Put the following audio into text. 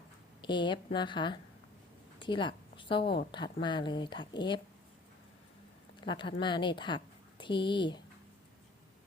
F นะคะ ที่หลักโซ่ถัดมาเลยถัก F หลักถัดมาเนี่ยถัก T.